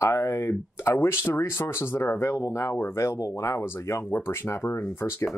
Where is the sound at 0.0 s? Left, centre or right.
Left.